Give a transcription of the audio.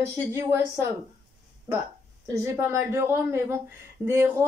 Me suis dit, ouais, ça, bah, j'ai pas mal de robes, mais bon, des robes.